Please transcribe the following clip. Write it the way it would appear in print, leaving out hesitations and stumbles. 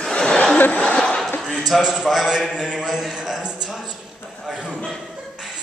Were you touched, violated in any way? I was touched. By who?